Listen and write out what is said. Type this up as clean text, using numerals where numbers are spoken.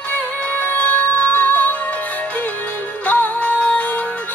Tìm anh.